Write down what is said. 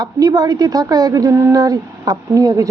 আপনি বাড়িতে থাকা একজন নারী, আপনি একজন।